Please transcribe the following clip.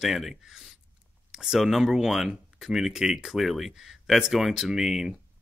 So number one, communicate clearly. That's going to mean